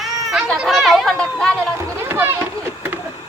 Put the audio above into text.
तुमच्या घराचा उकंडा झालेला नीट करून या की.